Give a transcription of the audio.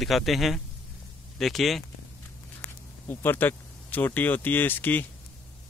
दिखाते हैं। देखिए ऊपर तक चोटी होती है इसकी।